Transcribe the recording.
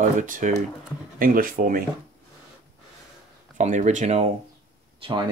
Over to English for me from the original Chinese.